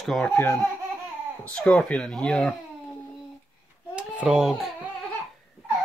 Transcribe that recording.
Scorpion. Got scorpion in here. Frog.